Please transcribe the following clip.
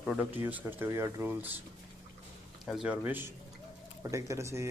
Product use करते हो या Drools, as your wish. But एक तरह से।